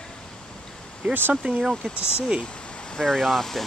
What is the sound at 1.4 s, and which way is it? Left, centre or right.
Speech, right.